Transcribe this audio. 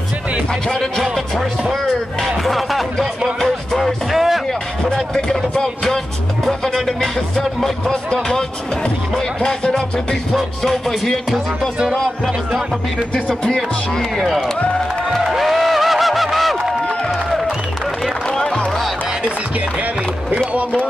I try to drop the first word, but I screwed up my first verse. Yeah, but I think I'm about done. Rapping underneath the sun might bust a lunch. Might pass it off to these blokes over here, cause he busted off. Now it's time for me to disappear. Cheer. All right, man, this is getting heavy. We got one more.